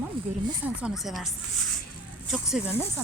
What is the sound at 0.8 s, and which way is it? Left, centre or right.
A woman's voice, centre.